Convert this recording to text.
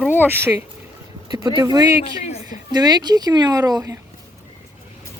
Хороший. Ти подиви, які в нього роги.